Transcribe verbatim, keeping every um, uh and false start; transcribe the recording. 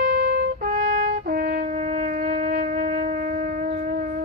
(no speech)